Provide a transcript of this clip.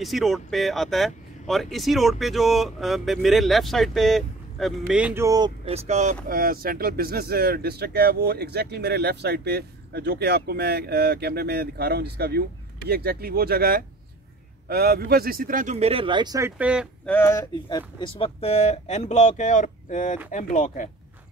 इसी रोड पे आता है। और इसी रोड पे जो मेरे लेफ़्ट साइड पे मेन जो इसका central business district है वो एग्जैक्टली मेरे लेफ़्ट साइड पे, जो कि आपको मैं कैमरे में दिखा रहा हूँ जिसका व्यू, ये एग्जैक्टली वो जगह है। व्यूवर्स, इसी तरह जो मेरे राइट साइड पे इस वक्त एन ब्लॉक है और एम ब्लॉक है।